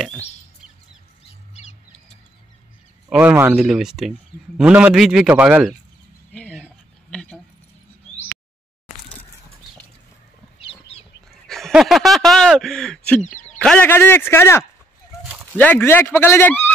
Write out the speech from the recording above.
और मार दी लिपस्टिक। मुंडो मत बीच भी क्या पागल। खा जा, खा जा जैक्स, खा जा। जैक्स, जैक्स, पकड़ ले जैक्स।